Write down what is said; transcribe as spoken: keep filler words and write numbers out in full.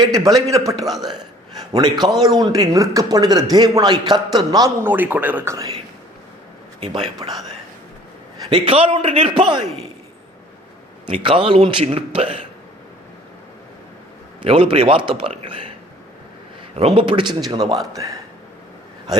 கேட்டு பலவீனப்பட்டுறாத. உன்னை கால் ஊன்றி நிற்க பண்ணுகிற தேவனாய் கர்த்தர் நான் உன்னோட கூட இருக்கிறேன். நீ பயப்படாத. நீ கால் ஊன்றி நிற்பாய். நீ கால் ஊன்றி நிற்ப. எவ்வளவு பெரிய வார்த்தை பாருங்களேன். ரொம்ப பிடிச்சிருந்துச்சு அந்த வார்த்தை. அது.